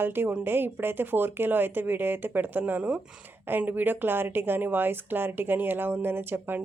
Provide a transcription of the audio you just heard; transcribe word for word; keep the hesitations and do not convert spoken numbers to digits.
ఉండే, ఇప్పుడైతే ఫోర్ కేలో అయితే వీడియో అయితే పెడుతున్నాను. And video clarity కానీ వాయిస్ క్లారిటీ కానీ ఎలా ఉందనేది చెప్పండి.